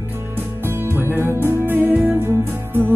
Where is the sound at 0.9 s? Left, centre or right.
Right.